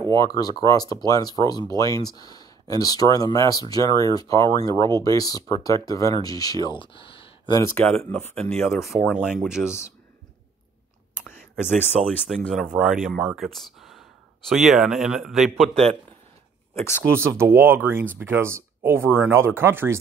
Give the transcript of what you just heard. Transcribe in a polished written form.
Walkers across the planet's frozen plains and destroying the massive generators powering the Rubble Base's protective energy shield. And then it's got it in the other foreign languages as they sell these things in a variety of markets. So yeah, and they put that exclusive to Walgreens because over in other countries,